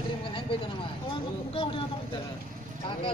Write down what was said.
ಹೆಂಗ್ ಬೈತಾನವ? ಮುಖ ಹೊಡಿಯೋ. ಕಾಕ.